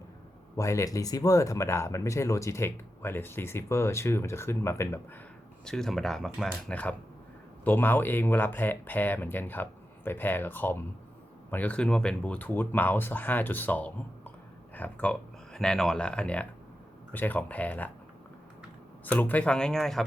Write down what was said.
Wireless Receiver ธรรมดา มันไม่ใช่ Logitech Wireless Receiver ชื่อมันจะขึ้นมาเป็นแบบ ชื่อธรรมดามากๆนะครับ ตัวเมาส์เองเวลา pair เหมือนกันครับ ไป pair กับคอม มันก็ขึ้นว่าเป็น Bluetooth Mouse 5.2 นะครับ ก็แน่นอนแล้วอันเนี้ย ไม่ใช่ของแท้ละ สรุปให้ฟังง่ายๆครับ